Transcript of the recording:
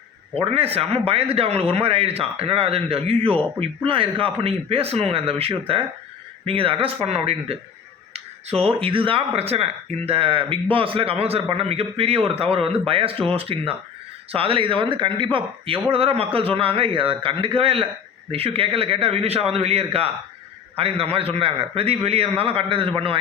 உடனே செம்ம பயந்துட்டு அவங்களுக்கு ஒரு மாதிரி ஆயிடுச்சான், என்னடா அதுன்ட்டு. ஐயோ, அப்போ இப்படிலாம் இருக்கா, அப்போ நீங்கள் பேசணுங்க அந்த விஷயத்த, நீங்கள் இதை அட்ரஸ் பண்ணணும் அப்படின்ட்டு. ஸோ இதுதான் பிரச்சனை. இந்த பிக் பாஸில் கமல் சார் பண்ண மிகப்பெரிய ஒரு தவறு வந்து பயாஸ்டு ஹோஸ்டிங் தான். ஸோ அதில் இதை வந்து கண்டிப்பாக எவ்வளோ தூரம் மக்கள் சொன்னாங்க, அதை கண்டுக்கவே இல்லை. இந்த இஷ்யூ கேட்கல, கேட்டால் வினுஷா வந்து வெளியே இருக்கா அப்படின்ற மாதிரி சொன்னாங்க. பிரதீப் வெளியே இருந்தாலும் கண்டென்ட் பண்ணுவாங்க.